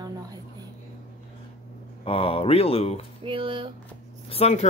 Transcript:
Don't know his name. Riolu. Riolu. Sunkern.